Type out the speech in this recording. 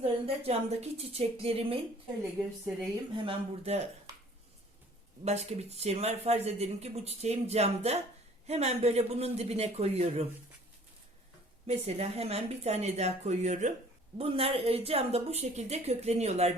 Camdaki çiçeklerimin şöyle göstereyim. Hemen burada başka bir çiçeğim var. Farz edelim ki bu çiçeğim camda. Hemen böyle bunun dibine koyuyorum. Mesela hemen bir tane daha koyuyorum. Bunlar camda bu şekilde kökleniyorlar.